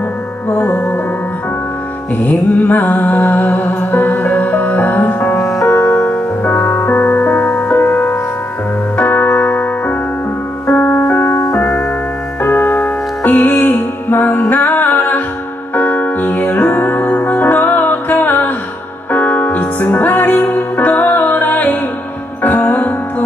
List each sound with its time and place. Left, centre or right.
2.6 s music: left
5.4 s music: left
6.0 s music: left
12.4 s music: left